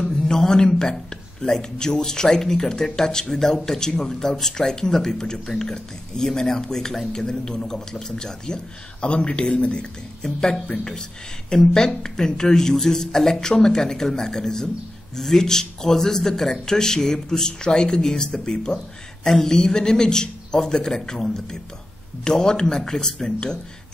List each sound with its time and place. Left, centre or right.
0.0 s a man's voice: centre; by 9.8 s left
10.2 s a man's voice: centre